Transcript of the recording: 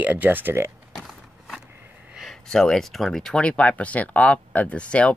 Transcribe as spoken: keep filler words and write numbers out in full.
Adjusted it. So it's gonna be twenty-five percent off of the sale.